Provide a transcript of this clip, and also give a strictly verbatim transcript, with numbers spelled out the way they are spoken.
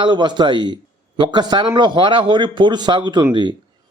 వస్తాయి. ఒక్క స్థానంలో హోరాహోరీ పోరు సాగుతుంది.